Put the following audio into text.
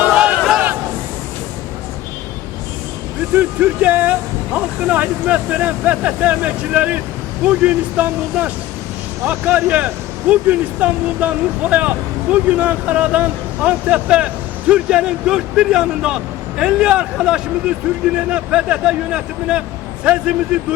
Bütün Türkiye'ye halkına hizmet veren PTT emekçileri bugün İstanbul'dan Hakkari'ye, bugün İstanbul'dan Urfa'ya, bugün Ankara'dan Antep'e, Türkiye'nin dört bir yanında 50 arkadaşımızı sürgün eden PTT yönetimine sesimizi.